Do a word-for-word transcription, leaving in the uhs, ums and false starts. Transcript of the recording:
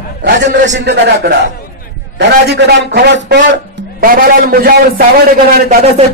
राजेंद्र शिंदे दादाकडा, धनाजी कदम खवसपर, बाबालाल मुजावर सावर्डेकर आणि दादासाहेब.